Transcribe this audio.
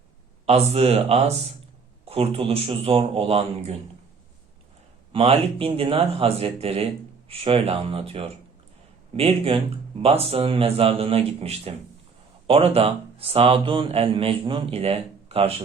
Azığı az, kurtuluşu zor olan gün. Malik bin Dinar Hazretleri şöyle anlatıyor. Bir gün Basra'nın mezarlığına gitmiştim. Orada Sadun el-Mecnun ile karşılaştım.